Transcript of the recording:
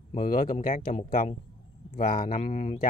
10 gói cơm cát cho một công và 500.